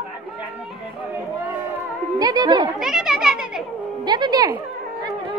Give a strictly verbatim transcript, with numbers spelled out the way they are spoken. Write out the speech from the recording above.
They they they they they they they they they.